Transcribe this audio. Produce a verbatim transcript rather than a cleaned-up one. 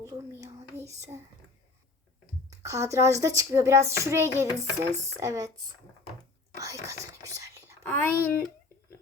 Olur mu ya? Neyse. Kadrajda çıkmıyor. Biraz şuraya gelin siz. Evet. Ay, kadının güzelliğine. Ay.